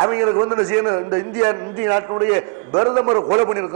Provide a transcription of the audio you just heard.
அவங்களுக்கு வந்து என்ன செய்யணும், இந்த இந்திய நாட்டினுடைய பிரதமரை கொலை பண்ணியிருக்க.